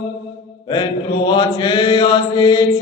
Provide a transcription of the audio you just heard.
Pentru aceea zice.